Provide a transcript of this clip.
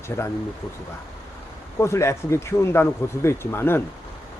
제라늄 고수가. 꽃을 예쁘게 키운다는 고수도 있지만은.